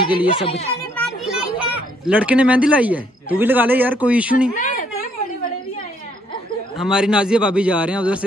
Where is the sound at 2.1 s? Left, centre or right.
Centre.